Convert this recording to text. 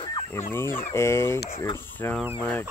And these eggs are so much